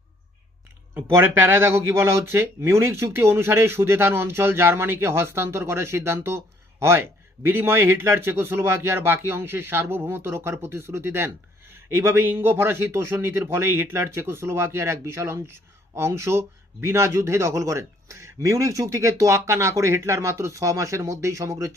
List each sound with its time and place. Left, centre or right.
0.9 s speech: right